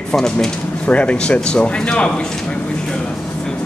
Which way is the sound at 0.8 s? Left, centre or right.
Left.